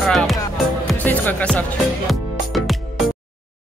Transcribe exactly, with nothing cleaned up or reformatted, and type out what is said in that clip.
Смотрите, какой красавчик.